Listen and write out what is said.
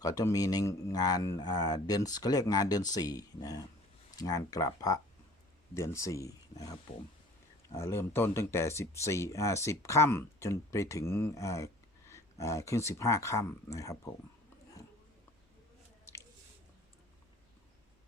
เขาจะมีในงานเดือนเขาเรียกงานเดือน4นะ งานกราบพระ เดือน4นะครับผม เริ่มต้นตั้งแต่14 10ค่ำจนไปถึง ขึ้น15ค่ำนะครับผม